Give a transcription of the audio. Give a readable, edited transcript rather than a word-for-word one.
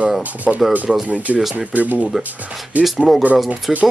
Попадают разные интересные приблуды. Есть много разных цветов.